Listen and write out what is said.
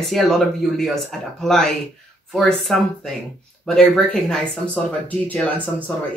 I see a lot of you Leos at apply for something, but they recognize some sort of a detail and some sort of